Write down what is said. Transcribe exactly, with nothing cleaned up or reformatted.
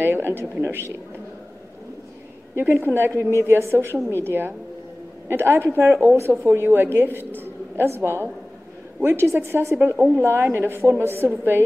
Entrepreneurship. You can connect with me via social media, and I prepare also for you a gift as well, which is accessible online in a form of survey.